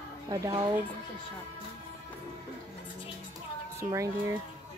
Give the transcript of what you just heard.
A dog. Some reindeer.